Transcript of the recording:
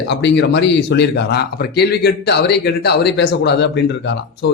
அப்படிங்கிற மாதிரி சொல்லியிருக்காராம். அப்புறம் கேள்வி கேட்டு அவரே கேட்டுட்டு அவரே பேசக்கூடாது அப்படின்னு இருக்காராம். ஸோ